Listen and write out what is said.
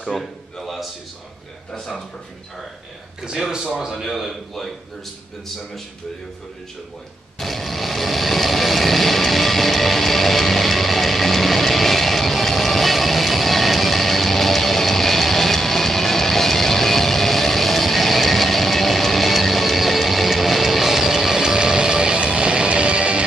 Cool. The last two songs, yeah. That sounds perfect. All right, yeah. Because the other songs, I know that like there's been so much video footage of like.